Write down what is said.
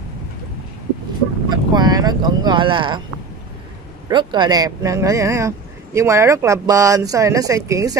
Bạch hoa nó cũng gọi là rất là đẹp nè, cả nhà thấy không? Nhưng mà nó rất là bền, sau này nó sẽ chuyển sang.